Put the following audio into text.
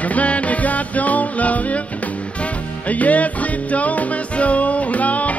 The man you got don't love you. Yes, he told me so. Lord.